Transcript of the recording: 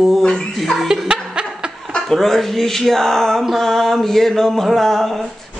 Proč, když já mám jenom hlad?